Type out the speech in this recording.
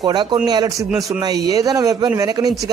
కూడా కొన్ని alert signals ఉన్నాయి. ఏదైనా వెపన్ వెనక నుంచి.